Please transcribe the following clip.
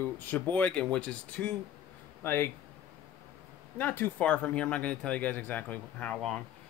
Sheboygan, which is not too far from here. I'm not going to tell you guys exactly how long.